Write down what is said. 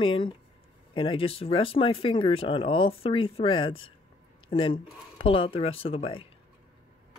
In and I just rest my fingers on all three threads and then pull out the rest of the way.